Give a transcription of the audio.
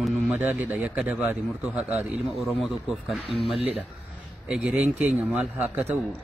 Nu madaalledha, yakka dabaati, murtoo haqaati, ilma Oromoo tokkoof kan hin malledha. Egereen keenya maal akka ta'u.